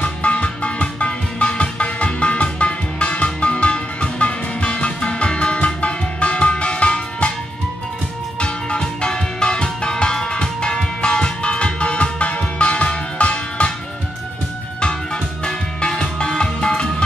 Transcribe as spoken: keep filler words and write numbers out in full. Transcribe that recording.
(no speech)